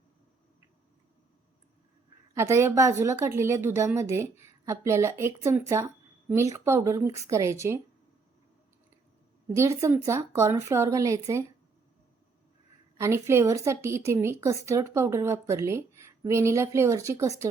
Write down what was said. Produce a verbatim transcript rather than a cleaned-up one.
आता या बाजूला काढलेल्या दुधामध्ये आपल्याला एक चमचा milk powder mix करायचे, दीड चमचा कॉर्नफ्लॉवर घालायचे आणि फ्लेवरसाठी इथे मी कस्टर्ड पावडर वापरले, वेनिला फ्लेवरची कस्टर्ड.